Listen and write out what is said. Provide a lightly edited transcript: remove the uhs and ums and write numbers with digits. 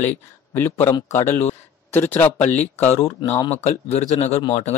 Villupuram, Cuddalore, Tiruchirappalli, Karur, Namakkal, Virudhunagar மாவட்டங்கள்.